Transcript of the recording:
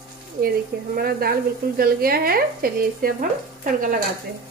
ये देखिए हमारा दाल बिल्कुल गल गया है। चलिए इसे अब हम तड़का लगाते हैं।